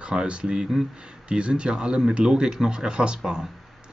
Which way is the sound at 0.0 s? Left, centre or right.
Right.